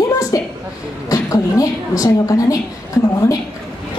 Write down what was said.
まして、かっこいいね、武者よかなね、熊本ね。